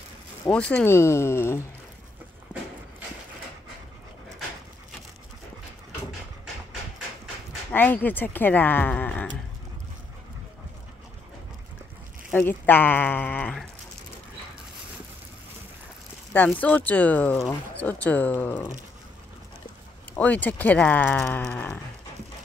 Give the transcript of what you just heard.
오순이. 아이고 착해라. 여기 있다. 그 다음 소주. 소주. 오이 착해라.